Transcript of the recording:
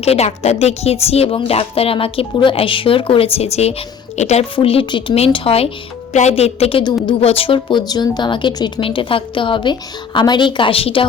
Doctor দেখিয়েছি এবং doctor আমাকে পুরো অ্যাসিওর করেছে যে এটার ফুললি ট্রিটমেন্ট হয়। প্রায় 1.5 থেকে 2 বছর পর্যন্ত আমাকে ট্রিটমেন্টে থাকতে হবে। আমার এই কাশিটা।